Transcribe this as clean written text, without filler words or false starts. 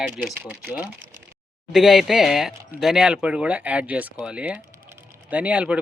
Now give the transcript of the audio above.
Add చేసుకోవచ్చు. కొద్దిగా అయితే ధనియాల పొడి కూడా యాడ్ చేసుకోవాలి. ధనియాల పొడి.